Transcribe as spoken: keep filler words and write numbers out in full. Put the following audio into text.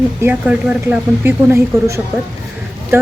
या कटवर्कला आपण पिको नाही करू शकत. तर.